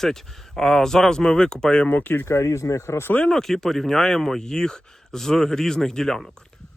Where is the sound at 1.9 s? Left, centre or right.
Left.